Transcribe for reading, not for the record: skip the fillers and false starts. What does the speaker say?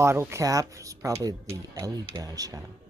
Bottle cap is probably the Ellie badge hat.